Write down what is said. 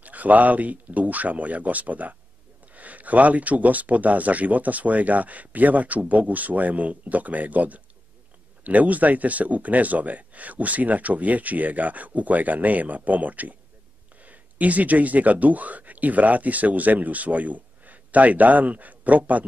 Hvali duša moja Gospoda. Hvalit ću Gospoda za života svojega, pjevat ću Bogu svojemu dok me je god. Ne uzdajte se u knezove, u sina čovječijega, u kojega nema pomoći. Iziđe iz njega duh i vrati se u zemlju svoju. Taj dan propadne.